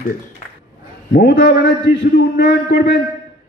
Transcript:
দেশ। মমতা ব্যানার্জি শুধু উন্নয়ন করবেন।